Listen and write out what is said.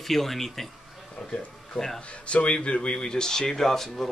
Feel anything. Okay, cool. Yeah. So we just shaved off some little.